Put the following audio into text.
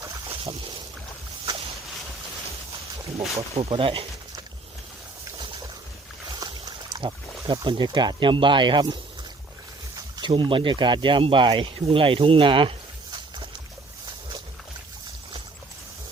ครับ บอกว่าพูดพอได้ ครับกับบรรยากาศยามบ่ายครับ ชมบรรยากาศยามบ่าย ทุ่งไร่ทุ่งนา